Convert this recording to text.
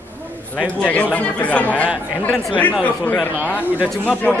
Life ஜாக்கெட்லாம் கொடுத்துருக்காங்க. என்ட்ரன்ஸில் என்ன அவர் சொல்கிறாருன்னா, இதை சும்மா போட்டு.